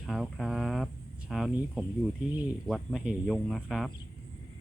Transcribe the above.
เช้าครับ เช้านี้ผมอยู่ที่วัดมเหยงนะครับ